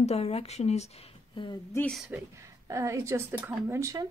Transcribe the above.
Direction is this way. It's just the convention.